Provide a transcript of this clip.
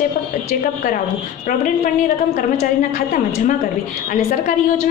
Checkup કરાવવું, provident ફંડની રકમ કર્મચારીના ખાતામાં જમા કરવી અને સરકારી યોજના.